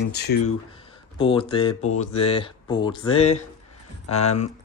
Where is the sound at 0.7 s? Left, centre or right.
Centre.